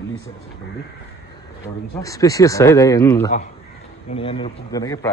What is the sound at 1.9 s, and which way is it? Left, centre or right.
Speech, centre.